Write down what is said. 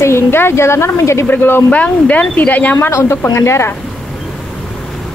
Sehingga jalanan menjadi bergelombang dan tidak nyaman untuk pengendara.